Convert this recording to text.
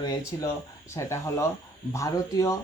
রয়েছিল, সেটা হলো ভারতীয়।